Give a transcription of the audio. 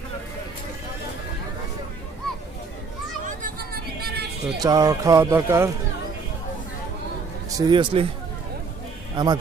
তো চা খাওয়া দরকার সিরিয়াসলি। আমার।